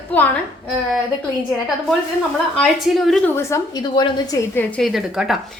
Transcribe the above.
എളുപ്പമാണ് ഇത് ക്ലീൻ ചെയ്യാനായിട്ട്. അതുപോലെ തന്നെ നമ്മൾ ആഴ്ചയിൽ ഒരു ദിവസം ഇതുപോലെ ഒന്ന് ചെയ്തെടുക്കുക കേട്ടോ.